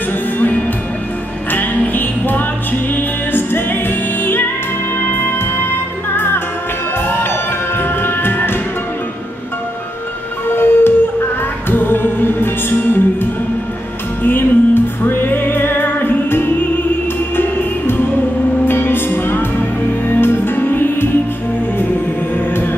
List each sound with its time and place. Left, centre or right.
1.5 s music: left
10.5 s music: left